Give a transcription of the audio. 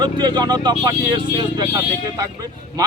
ভারতীয় জনতা পার্টি এর শেষ দেখা দেখে থাকবে।